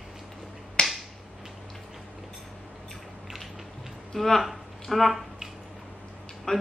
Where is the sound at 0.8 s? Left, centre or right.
Left.